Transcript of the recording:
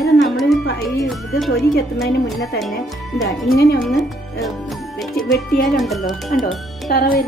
നമ്മൾ ഈ ഇത് തൊലി ചെത്തുന്നതിന് മുന്നേ തന്നെ എന്താ ഇങ്ങനെ ഒന്ന് വെട്ടിയാലുണ്ടല്ലോ, കണ്ടോ തറ.